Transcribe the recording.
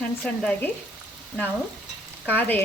ಸಣ್ಣ ಸಣ್ಣದಾಗಿ ನಾವು ಕಾದ.